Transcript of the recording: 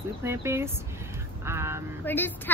Plant-based. Where does